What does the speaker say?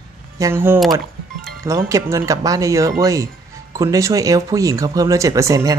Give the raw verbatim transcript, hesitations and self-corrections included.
ยังโหด เราต้องเก็บเงินกลับบ้านเยอะๆเว้ย คุณได้ช่วยเอลฟ์ผู้หญิงเขาเพิ่มเลือด เจ็ดเปอร์เซ็นต์ให้